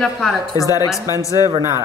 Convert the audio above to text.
Is that expensive or not?